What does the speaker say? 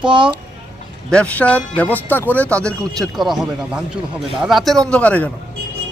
ব্যবসার ব্যবস্থা করে তাদেরকে উচ্ছেদ করা হবে না, ভাঙচুর হবে না। রাতের অন্ধকারে কেন?